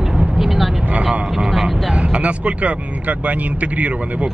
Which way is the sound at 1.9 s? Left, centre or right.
Right.